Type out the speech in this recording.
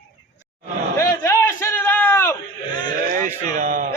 Jai Jai Shriram. Jai Shriram.